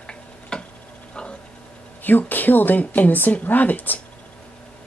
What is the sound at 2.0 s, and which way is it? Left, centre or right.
Speech, left.